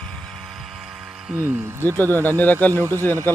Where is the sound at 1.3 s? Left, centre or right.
Right.